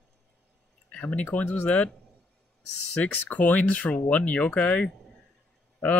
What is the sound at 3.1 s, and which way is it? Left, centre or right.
Speech, left.